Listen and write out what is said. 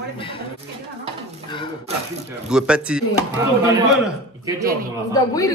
Due pezzi. Che giorno la fa?